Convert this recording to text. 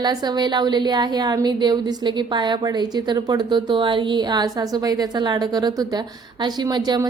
सवय लावलेली आहे आम्ही, देव दिसले की पाया पडायची, तर पडतो तो आणि सासूबाई त्याचा लाड करत होत्या. अशी मज्जा.